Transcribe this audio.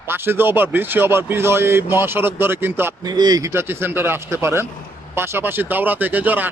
পাশে যে ওভারব্রিজ, সেই ওভারব্রিজ হয় এই মহাসড়ক ধরে কিন্তু আপনি এই হিটাচি সেন্টারে আসতে পারেন। পাশাপাশি দাওরা থেকে যারা